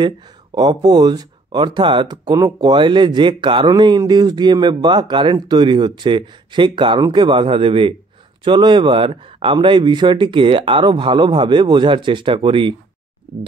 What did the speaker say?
Oppose, অর্থাৎ কোনো কয়েলে যে কারণে ইনডিউসড ইএমএফ বা কারেন্ট তৈরি হচ্ছে সেই কারণকে বাধা দেবে। চলো এবার আমরা এই বিষয়টিকে আরও ভালোভাবে বোঝার চেষ্টা করি।